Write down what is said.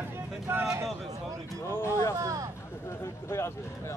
Ten granatowy z fabryki. No jasne. Kojarzę.